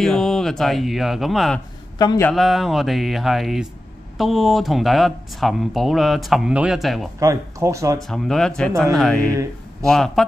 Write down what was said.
嘅際遇啊！咁啊，今日啦，我哋係都同大家尋寶啦，尋到一隻喎，係確實尋到一隻真係哇！不